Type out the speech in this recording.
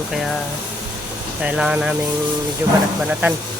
Kaya kailangan namin medyo banat-banatan.